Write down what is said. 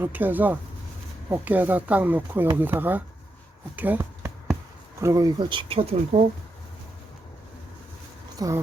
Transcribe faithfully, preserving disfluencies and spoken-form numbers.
이렇게 해서 어깨에다 딱 놓고 여기다가 이렇게, 그리고 이걸 치켜들고 그 다음.